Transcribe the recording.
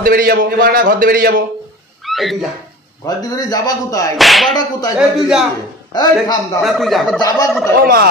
বেরিয়ে যাবো না, ঘর দিয়ে বেরিয়ে যাবো। এই তুই যা। ঘর দিয়ে বেরিয়ে যাবা কোথায়? যাবাটা কোথায়? এই তুই যা। এই থাম, না, তুই যা। যাবা কোথায়? ও মা।